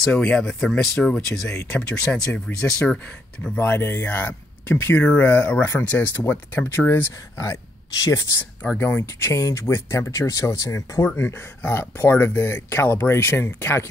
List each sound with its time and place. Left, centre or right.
0.0 s speech: centre
3.5 s speech: left